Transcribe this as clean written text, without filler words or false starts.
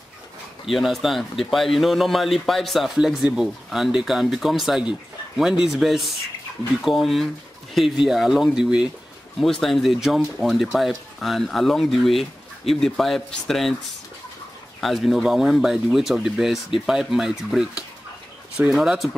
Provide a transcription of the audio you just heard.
You understand? The pipe, you know, normally pipes are flexible and they can become saggy. When these birds become heavier along the way, most times they jump on the pipe, and along the way, if the pipe strength has been overwhelmed by the weight of the birds, the pipe might break. So in order to